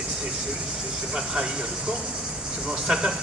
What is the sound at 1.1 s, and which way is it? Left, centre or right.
Speech, centre.